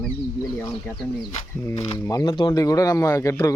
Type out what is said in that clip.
வந்து இதுவரை அவன் கெட்டனே இல்லை. மண்ணை தோண்டி கூட நம்ம கெட்டிருக்கோம்.